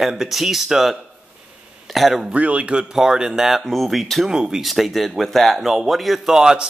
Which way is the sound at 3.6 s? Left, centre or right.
Centre.